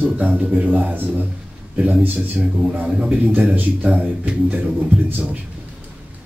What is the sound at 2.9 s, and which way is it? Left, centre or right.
Speech, right.